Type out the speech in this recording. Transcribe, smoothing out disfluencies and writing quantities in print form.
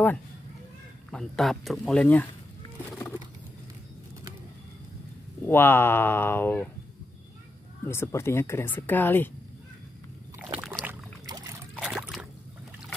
Kawan. Mantap truk molennya. Wow. Ini sepertinya keren sekali.